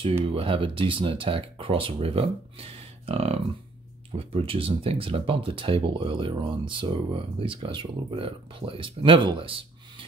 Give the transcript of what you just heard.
To have a decent attack across a river with bridges and things. And I bumped the table earlier on, so these guys are a little bit out of place. But nevertheless,